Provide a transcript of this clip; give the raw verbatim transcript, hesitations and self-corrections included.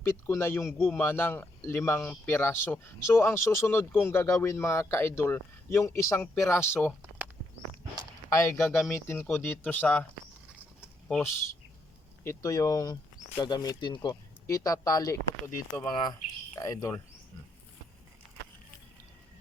Ko na yung guma ng limang piraso. So ang susunod kong gagawin mga ka-idol, yung isang piraso ay gagamitin ko dito sa hose. Ito yung gagamitin ko. Itatali ko to dito mga ka-idol.